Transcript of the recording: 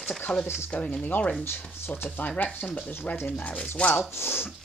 The colour, this is going in the orange sort of direction, but there's red in there as well.